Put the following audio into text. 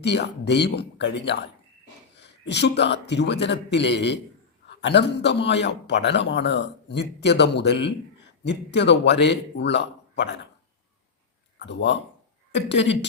നിത്യ ദൈവം കഴിഞ്ഞാൽ വിശുദ്ധ തിരുവചനത്തിലെ അനന്തമായ പഠനമാണ് നിത്യത മുതൽ നിത്യത വരെ ഉള്ള പഠനം, അഥവാ എറ്റേണിറ്റി.